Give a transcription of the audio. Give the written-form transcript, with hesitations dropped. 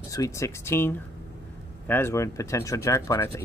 Sweet 16. Guys, we're in potential jackpot.